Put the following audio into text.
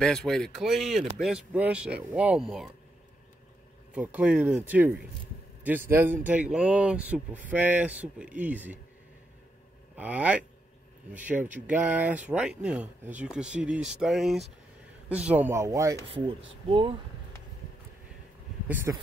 Best way to clean and the best brush at Walmart for cleaning the interior. This doesn't take long, super fast, super easy. Alright, I'm gonna share with you guys right now. As you can see these stains, this is on my white Ford Explorer. This is the